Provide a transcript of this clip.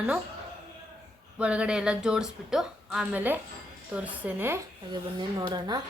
ನಾನು ಒಳಗಡೆ ಎಲ್ಲ ಜೋಡಿಸ್ಬಿಟ್ಟು ಆಮೇಲೆ ತೋರಿಸ್ತೇನೆ. ಹಾಗೆ ಬನ್ನಿ ನೋಡೋಣ.